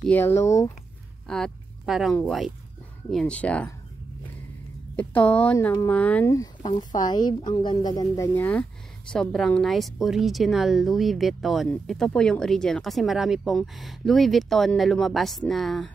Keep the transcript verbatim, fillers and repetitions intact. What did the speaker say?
Yellow at parang white. Yan siya. Ito naman, pang five. Ang ganda-ganda niya. Sobrang nice. Original Louis Vuitton. Ito po yung original. Kasi marami pong Louis Vuitton na lumabas na.